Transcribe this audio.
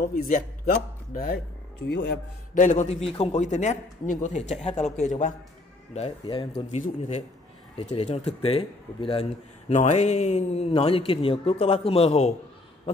Nó bị dẹt góc. Đấy, chú ý hộ em. Đây là con tivi không có internet nhưng có thể chạy hát karaoke cho bác. Đấy, thì em Tuấn ví dụ như thế để cho nó thực tế, bởi vì là nói như kia nhiều các bác cứ mơ hồ.